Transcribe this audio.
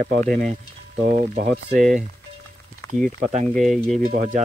पौधे में, तो बहुत से कीट पतंगे ये भी बहुत ज़्यादा।